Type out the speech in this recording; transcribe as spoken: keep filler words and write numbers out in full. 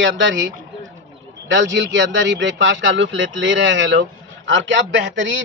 अंदर ही, डल झील के अंदर ही ब्रेकफास्ट का लुत्फ ले, ले रहे हैं लोग। और क्या बेहतरीन।